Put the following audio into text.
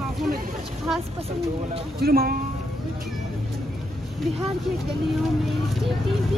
कुछ खास पसंद नहीं। बिहार की गलियों में।